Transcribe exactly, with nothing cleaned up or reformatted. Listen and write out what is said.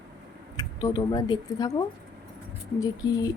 তো তোমরা দেখতে থাকো যে কি।